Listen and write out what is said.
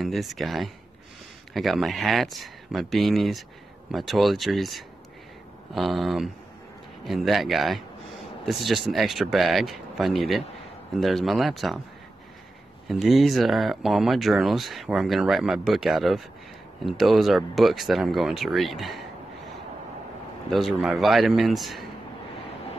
And this guy. I got my hats, my beanies, my toiletries, and that guy. This is just an extra bag if I need it. And there's my laptop. And these are all my journals where I'm going to write my book out of. And those are books that I'm going to read. Those are my vitamins.